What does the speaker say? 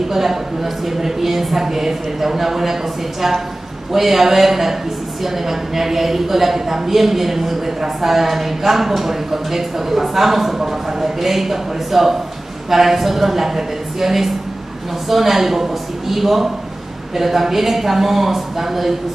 Porque uno siempre piensa que frente a una buena cosecha puede haber una adquisición de maquinaria agrícola que también viene muy retrasada en el campo por el contexto que pasamos o por la falta de créditos. Por eso para nosotros las retenciones no son algo positivo, pero también estamos dando discusión.